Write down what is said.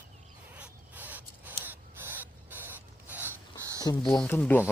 เทิงบ่วงเทิงด้วง